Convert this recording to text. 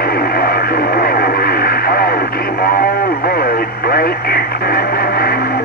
Hello, T-Bone Bullet, break.